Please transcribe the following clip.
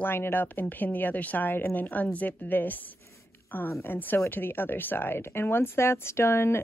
Line it up and pin the other side, and then unzip this and sew it to the other side. And once that's done,